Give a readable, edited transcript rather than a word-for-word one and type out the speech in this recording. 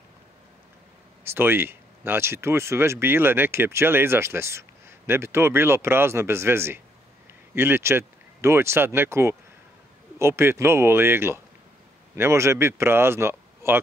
Stoji. Znači, tu su već bile neke pčele, izašle su. Ne bi to bilo prazno bez veze. Ili će doći sad neko opet novo leglo. Ne može biti prazno.